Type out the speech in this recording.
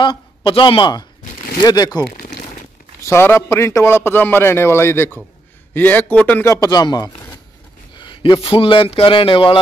पजामा, ये देखो सारा प्रिंट वाला पजामा रहने वाला। ये देखो ये है कॉटन का पजामा, ये फुल लेंथ का रहने वाला।